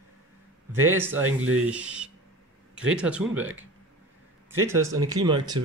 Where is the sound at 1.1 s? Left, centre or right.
Right.